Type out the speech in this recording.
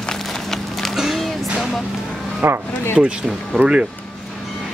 И сдоба. А, Рулет. Точно, рулет.